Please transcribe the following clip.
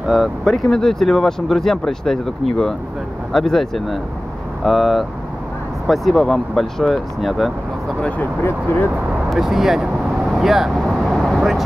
Порекомендуете ли вы вашим друзьям прочитать эту книгу? Обязательно. Обязательно. Спасибо вам большое, снято. Пожалуйста, обращаюсь. Привет, привет, россиянин. Я прочитал.